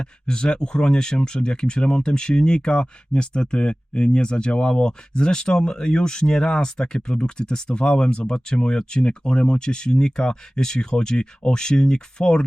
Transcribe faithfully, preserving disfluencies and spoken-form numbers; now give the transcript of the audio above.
że uchronię się przed jakimś remontem silnika. Niestety nie zadziałało. Zresztą już nie raz takie produkty testowałem. Zobaczcie mój odcinek o remoncie silnika, jeśli chodzi o silnik Ford.